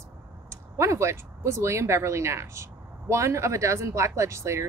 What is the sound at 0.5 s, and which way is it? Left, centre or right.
Speech, right.